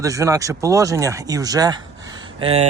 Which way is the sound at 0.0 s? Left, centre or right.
Centre.